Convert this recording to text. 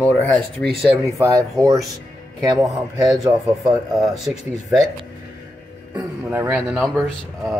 Motor has 375 horse camel hump heads off of 60s Vette. When I ran the numbers,